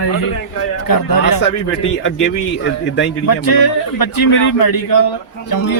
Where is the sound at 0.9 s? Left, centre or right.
Left.